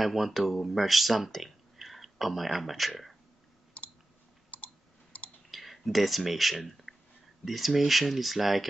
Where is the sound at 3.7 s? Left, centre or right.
Left.